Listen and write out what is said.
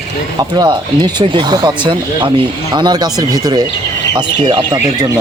আপনারা নিশ্চয়ই দেখতে পাচ্ছেন আমি আনার গাছের ভিতরে আজকে আপনাদের জন্য।